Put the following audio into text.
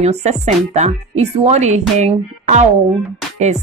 60 y su origen aún es